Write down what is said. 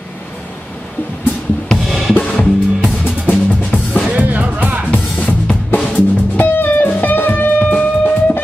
Yeah, all right.